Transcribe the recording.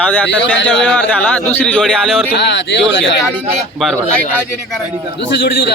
जाऊ दे, आता त्यांचा व्यवहार झाला, दुसरी जोडी आल्यावर तुम्ही घेऊन घ्या. बरोबर. काही काळजी नाही करायची. दुसरी जोडी देऊ.